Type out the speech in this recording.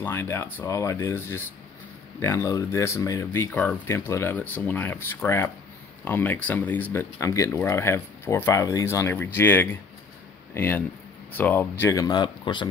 Lined out, so all I did is just downloaded this and made a VCarve template of it. So when I have scrap, I'll make some of these, but I'm getting to where I have 4 or 5 of these on every jig, and so I'll jig them up. Of course, I'm